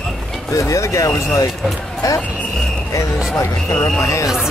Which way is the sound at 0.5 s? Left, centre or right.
Left.